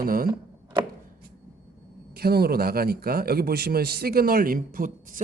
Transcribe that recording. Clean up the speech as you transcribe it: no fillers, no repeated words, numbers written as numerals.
캐논으로 나가니까 여기 보시면 signal input.